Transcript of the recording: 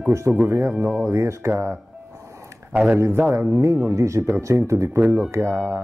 Questo governo riesca a realizzare almeno il 10% di quello che ha